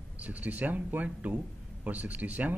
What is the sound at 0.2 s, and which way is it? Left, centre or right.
Speech, right.